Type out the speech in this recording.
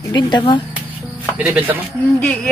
Ibenta mo. Binibenta mo? Hindi.